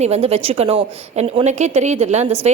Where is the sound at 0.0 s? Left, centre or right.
Right.